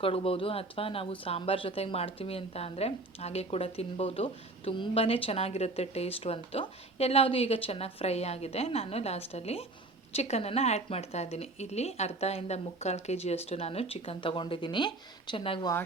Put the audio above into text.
ಕೊಡ್ಬೋದು ಅಥವಾ ನಾವು ಸಾಂಬಾರು ಜೊತೆಗೆ ಮಾಡ್ತೀವಿ ಅಂತ ಅಂದರೆ ಹಾಗೆ ಕೂಡ ತಿನ್ಬೋದು. ತುಂಬಾ ಚೆನ್ನಾಗಿರುತ್ತೆ ಟೇಸ್ಟು ಅಂತೂ. ಎಲ್ಲವುದು ಈಗ ಚೆನ್ನಾಗಿ ಫ್ರೈ ಆಗಿದೆ. ನಾನು ಲಾಸ್ಟಲ್ಲಿ ಚಿಕನನ್ನು ಆ್ಯಡ್ ಮಾಡ್ತಾ ಇದ್ದೀನಿ. ಇಲ್ಲಿ ಅರ್ಧದಿಂದ 3/4 kgಯಷ್ಟು ನಾನು ಚಿಕನ್ ತೊಗೊಂಡಿದ್ದೀನಿ. ಚೆನ್ನಾಗಿ ವಾಶ್.